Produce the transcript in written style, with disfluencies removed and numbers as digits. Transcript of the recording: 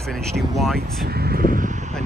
Finished in white. And